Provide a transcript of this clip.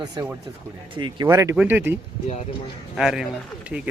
शेवटचेच कुठे. ठीक आहे. व्हरायटी कोणती होती? अरे मग. अरे मग ठीक आहे.